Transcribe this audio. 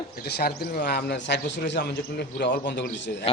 এটা 3.5 আপনার 60 বছর হয়েছে, আমার জুট মিল পুরো অল বন্ধ করে দিচ্ছে।